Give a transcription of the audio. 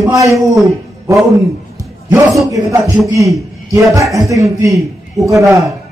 Mai u ba un ïohsuk ïa kata ka shuki, ki ïa bait ha shiteng lynti, u kada.